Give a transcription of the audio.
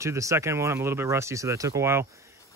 To the second one, I'm a little bit rusty, so that took a while.